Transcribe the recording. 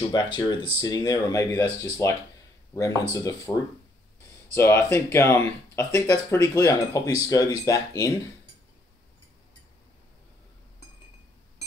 Bacteria that's sitting there, or maybe that's just like remnants of the fruit. So I think that's pretty clear. I'm going to pop these SCOBYs back in.